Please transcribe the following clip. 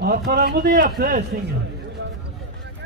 Orqaroqmi deyapti senga.